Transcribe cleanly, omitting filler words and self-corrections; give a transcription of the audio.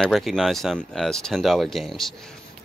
I recognize them as $10 games.